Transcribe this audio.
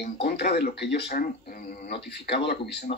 En contra de lo que ellos han notificado a la Comisión.